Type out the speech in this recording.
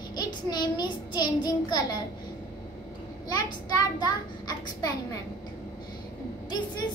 Its name is changing color. Let's start the experiment. This is